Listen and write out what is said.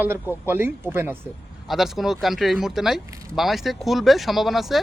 Calling open আছে, others কোনো country এই মুহূর্তে নাই। বাংলাদেশ থেকে খুলবে সম্ভাবনা আছে।